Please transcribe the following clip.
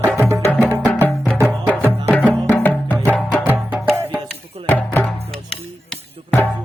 O, elegancko, okej, o, wiesz, i po kolei kroczki doprowadziło.